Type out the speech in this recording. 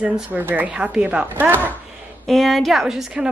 So we're very happy about that. And yeah, it was just kind of